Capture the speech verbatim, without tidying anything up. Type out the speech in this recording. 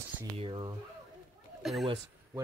Year. And it was when.